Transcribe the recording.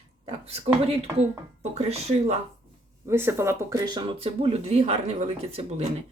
Так, в сковорідку покришила, висипала покришену цибулю, дві гарні великі цибулини.